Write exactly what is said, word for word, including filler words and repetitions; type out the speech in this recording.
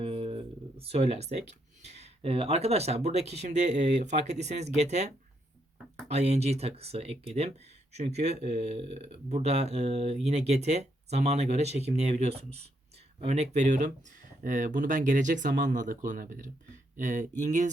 Söylersek. E, arkadaşlar buradaki şimdi e, fark ettiyseniz get'e ing takısı ekledim. Çünkü e, burada e, yine get'i zamana göre çekimleyebiliyorsunuz. Örnek veriyorum. E, bunu ben gelecek zamanla da kullanabilirim. E, İngilizce.